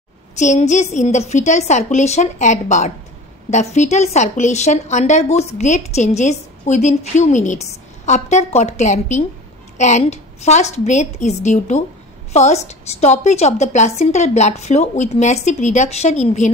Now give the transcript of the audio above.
Changes in the fetal circulation at birth. The fetal circulation undergoes great changes within few minutes after cord clamping and first breath is due to first, stoppage of the placental blood flow with massive reduction in venous.